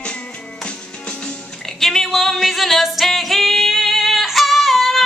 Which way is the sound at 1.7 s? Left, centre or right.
Centre.